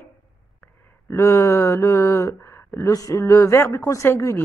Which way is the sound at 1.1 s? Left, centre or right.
Left.